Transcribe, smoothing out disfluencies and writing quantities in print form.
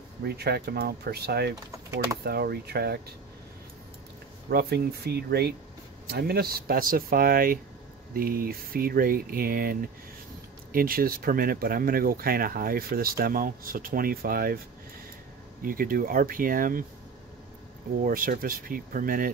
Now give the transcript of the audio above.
Retract amount per side, 40 thou retract. Roughing feed rate. I'm going to specify the feed rate in inches per minute, but I'm going to go kind of high for this demo, so 25. You could do RPM or surface feet per minute.